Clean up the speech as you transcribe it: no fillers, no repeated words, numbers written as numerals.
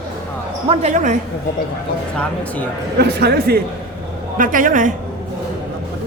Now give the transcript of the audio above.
มั่นใจยกไหน ยก 3ยก 4ครับ ยก 3ยก 4หนักใจยกไหน